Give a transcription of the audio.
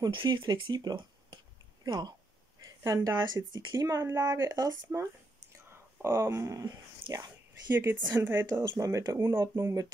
Und viel flexibler. Ja. Dann da ist jetzt die Klimaanlage erstmal. Ja, hier geht's dann weiter erstmal mit der Unordnung, mit